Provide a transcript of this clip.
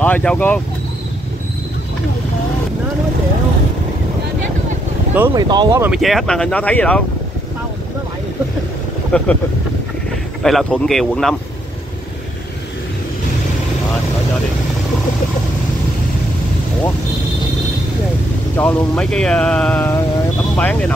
Rồi chào cô. Tướng mày to quá mà mày che hết màn hình tao thấy gì đâu. Đây là Thuận Kiều quận 5. Rồi, cho đi. Ủa? Cho luôn mấy cái tấm ván để nằm.